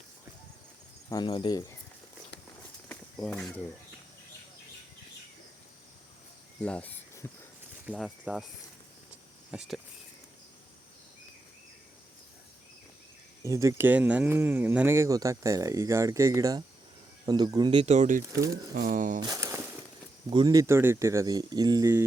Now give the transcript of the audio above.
ಅನ್ನೋದೇ ಒಂದು loss loss loss ಅಷ್ಟೆ. ಇದಕ್ಕೆ ನನಗೆ ಗೊತ್ತಾಗ್ತಾಯಿಲ್ಲ. ಈಗ ಅಡಿಕೆ ಗಿಡ ಒಂದು ಗುಂಡಿ ತೋಡಿಟ್ಟಿರೋದು ಇಲ್ಲಿ.